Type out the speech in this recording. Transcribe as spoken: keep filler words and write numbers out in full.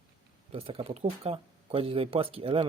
To jest taka podkówka. Kładziecie tutaj płaski element.